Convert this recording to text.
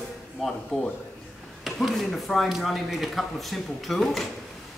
Might have bought. To put it in a frame, you only need a couple of simple tools.